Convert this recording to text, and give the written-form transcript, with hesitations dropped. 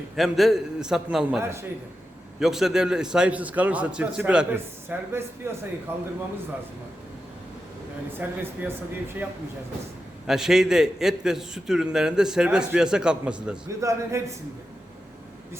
Hem de satın almada. Her şeyde. Yoksa devlet sahipsiz kalırsa Hatta çiftçi bırakır. Serbest piyasayı kaldırmamız lazım artık. Yani serbest piyasa diye bir şey yapmayacağız biz. Yani şeyde et ve süt ürünlerinde serbest Her şey. piyasa kalkması lazım. Gıdanın hepsinde. Biz